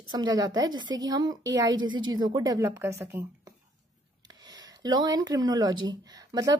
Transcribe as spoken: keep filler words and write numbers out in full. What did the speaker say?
समझा जाता है, जिससे कि हम ए आई जैसी चीज़ों को डेवलप कर सकें। Law and criminology, मतलब।